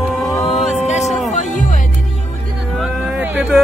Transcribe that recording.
Oh, special for you. You didn't want to Happy.